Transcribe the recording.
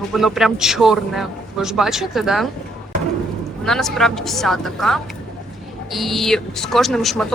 Воно прям чорне. Ви ж бачите, да? Вона насправді вся така. І з кожним шматочком.